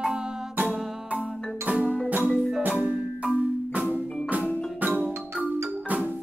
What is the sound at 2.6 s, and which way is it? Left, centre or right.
Marimba, right.